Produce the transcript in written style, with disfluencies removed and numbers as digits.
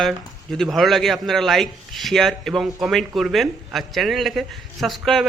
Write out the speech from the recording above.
যদি ভালো লাগে আপনারা লাইক, শেয়ার এবং কমেন্ট করবেন, আর চ্যানেলটাকে সাবস্ক্রাইব।